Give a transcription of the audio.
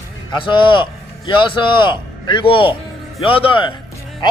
다섯, 여섯, 일곱, 여덟.